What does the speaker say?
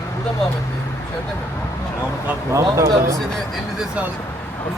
Burada mı Ahmet Bey? İçeride mi? Mahmut abi size de elinize sağlık.